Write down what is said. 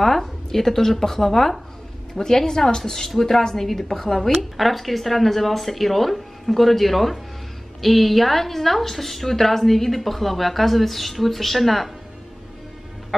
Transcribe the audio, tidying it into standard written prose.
И это тоже пахлава. Вот я не знала, что существуют разные виды пахлавы. Арабский ресторан назывался Ирон, в городе Ирон. И я не знала, что существуют разные виды пахлавы. Оказывается, существуют совершенно